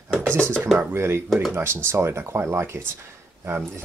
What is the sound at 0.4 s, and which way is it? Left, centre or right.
Speech, centre.